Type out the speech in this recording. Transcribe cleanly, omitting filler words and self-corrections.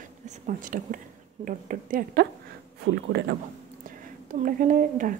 Just 5টা করে dot dot দিয়ে একটা ফুল করে নেব। তোমরা এখানে ডার্ক।